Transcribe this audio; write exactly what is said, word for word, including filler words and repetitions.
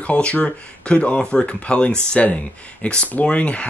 Culture could offer a compelling setting, exploring